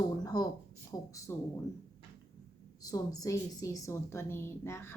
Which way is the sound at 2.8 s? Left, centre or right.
Centre.